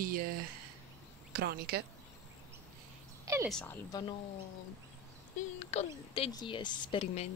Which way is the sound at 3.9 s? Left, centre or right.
Left.